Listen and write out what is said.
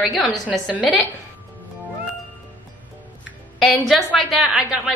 There we go, I'm just gonna submit it. And just like that, I got my